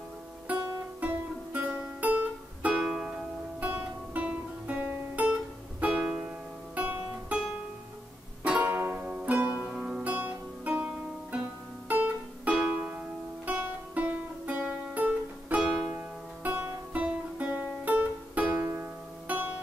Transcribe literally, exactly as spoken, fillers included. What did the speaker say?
(no speech)